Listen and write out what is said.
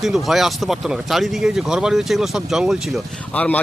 কিন্তু ভয়ে আসতে পারতো না। চারিদিকে যে ঘর বাড়ি রয়েছে এগুলো সব জঙ্গল ছিল। আর।